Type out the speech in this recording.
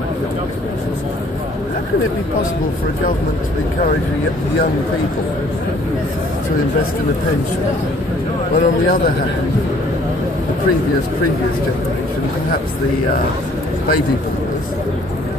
How can it be possible for a government to encourage young people to invest in a pension when, on the other hand, the previous generation, perhaps the baby boomers,